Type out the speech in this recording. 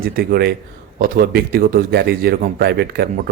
করে অথবা ব্যক্তিগত গাড়ি যেরকম private car, motor.